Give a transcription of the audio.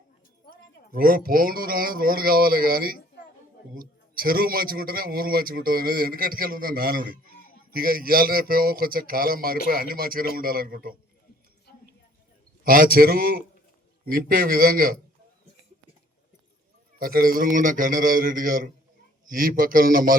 పోను రాను రోడ్డు కావాలి కానీ చెరువు మంచిగుంటేనే ఊరు మంచిగుంటుంది అనేది వెనకటికెళ్ళి ఉన్న నానుడి. ఇక ఇవాళ రేపేమో కొంచెం కాలం మారిపోయి అన్ని మంచిగానే ఉండాలనుకుంటాం. ఆ చెరువు నింపే విధంగా అక్కడ ఎదురుగున్న గణరాజిరెడ్డి గారు, ఈ పక్కనున్న మా